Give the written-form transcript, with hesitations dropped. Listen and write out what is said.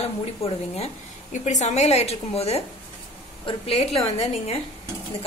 மூடி போடுவீங்க. இப்படி சமையல் ஆயிட்டு இருக்கும்போது ஒரு பிளேட்ல வந்து நீங்க இந்த